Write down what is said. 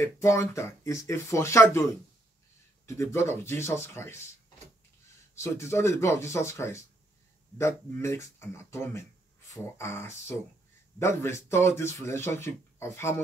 A pointer, is a foreshadowing to the blood of Jesus Christ. So it is only the blood of Jesus Christ that makes an atonement for our soul, that restores this relationship of harmony.